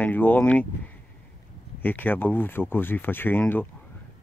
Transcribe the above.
Negli uomini e che ha voluto così facendo.